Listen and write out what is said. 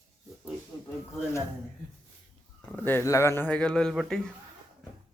ওই ঘরে না। আমাদের লাগানো হয়ে গেল এলবোটি।